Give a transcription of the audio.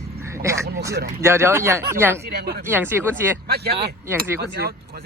มันบ่คือดอก เดี๋ยวเดี๋ยวอย่าง สีแดง อย่างสี่คูณสี่ มาเขียงนี่ อย่าง4คูณ4 ขอ